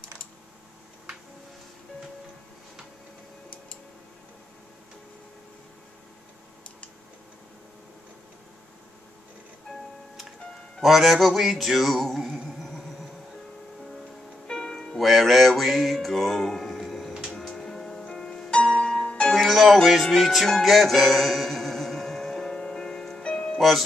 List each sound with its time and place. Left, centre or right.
9.7 s music: centre
12.4 s a sound: centre
14.5 s music: centre
15.0 s music: centre; by 19.3 s left
19.3 s music: centre